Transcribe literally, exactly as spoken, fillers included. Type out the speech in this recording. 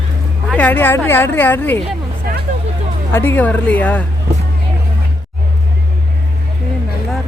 அடி அடி அடி அடி அடி. அடிக்க வரலையா? ஏய், நல்லா.